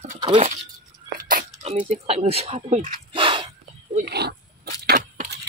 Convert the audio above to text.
អុយអត់មានចេះខ្លាចមនុស្សសត្វអុយអុយ។